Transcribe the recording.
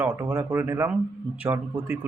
Auto ভাড়া করে নিলাম, জনপ্রতি।